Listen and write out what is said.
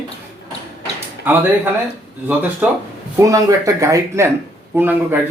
আমাদের এখানে যথেষ্ট পূর্ণাঙ্গ একটা গাইড নেন, পূর্ণাঙ্গ গাইড।